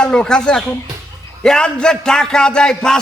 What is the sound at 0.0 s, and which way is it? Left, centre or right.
A man's voice, centre.